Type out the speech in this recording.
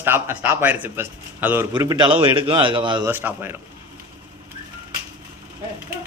Stop ஆயிருச்சு. இப்போ அது ஒரு குறிப்பிட்ட அளவு எடுக்கும், அதுக்கப்புறம் அதுதான் ஸ்டாப் ஆயிரும்.